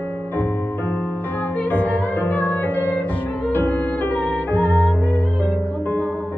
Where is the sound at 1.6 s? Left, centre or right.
Left.